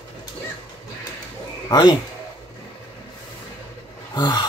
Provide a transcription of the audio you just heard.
아니.